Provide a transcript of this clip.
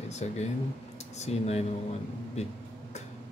It's again C901 Big.